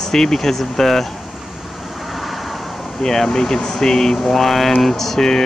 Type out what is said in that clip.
See because of the, yeah, but you can see 1, 2.